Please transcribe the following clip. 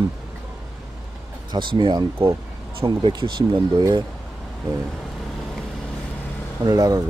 가슴에 안고 1970년도에 하늘나라로.